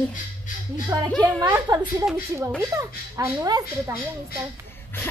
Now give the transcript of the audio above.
¿Y para quién más? Para lucir a mi chihuahuita. A nuestro también está.